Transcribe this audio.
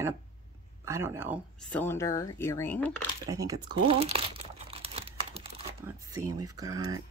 I don't know, cylinder earring, but I think it's cool. Let's see, we've got